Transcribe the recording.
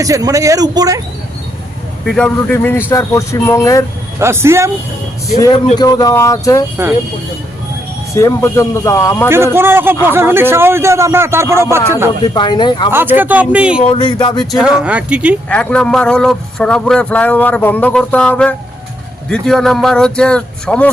মানে এর উপরে পিডব্লিউডি মিনিস্টার পশ্চিমবঙ্গের সিএম। সিএমকেও দেওয়া আছে, সিএম পর্যন্ত দেওয়া। আমাদের কিন্তু কোন রকম প্রশাসনিক সহযোগিতা আমরা তারপরেও পাচ্ছেন না। অব্দি পাই নাই। আজকে তো আপনি মৌলিক দাবি ছিল। হ্যাঁ, কি কি? এক নাম্বার হলো সোনাপুরের ফ্লাইওভার বন্ধ করতে হবে। দ্বিতীয় নাম্বার হচ্ছে সমস্ত।